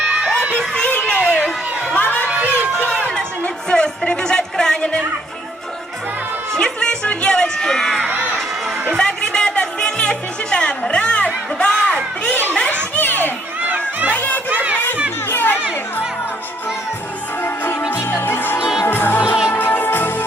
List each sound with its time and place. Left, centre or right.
0.3 s crowd: right
0.9 s a sound: left
2.0 s crowd: left
3.7 s music: centre
6.5 s a sound: centre
8.0 s crowd: right
9.0 s music: centre
12.3 s a sound: left
13.0 s children playing: left
13.7 s music: right
14.1 s music: left
14.5 s crowd: right
15.3 s chatter: left
17.4 s music: left